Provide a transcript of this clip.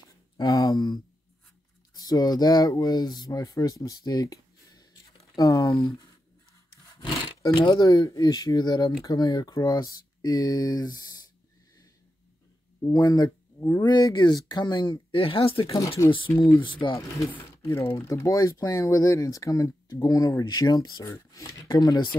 So that was my first mistake. Another issue that I'm coming across is when the rig is coming, it has to come to a smooth stop. If, you know, the boy's playing with it and it's coming, going over jumps or coming to